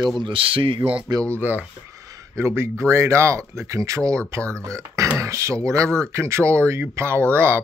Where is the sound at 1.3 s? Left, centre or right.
Right.